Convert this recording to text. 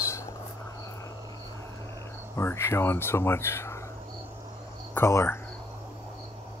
Where it's showing so much color.